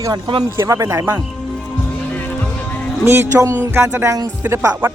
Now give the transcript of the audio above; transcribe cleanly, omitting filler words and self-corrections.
ก่อนเขามันเขียนว่าไปไหนบ้าง มีชมการแสดงศิลปะวัฒ